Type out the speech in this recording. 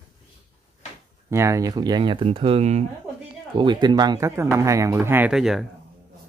Nhà này thuộc dạng nhà tình thương của Vietinbank cất năm 2012 tới giờ.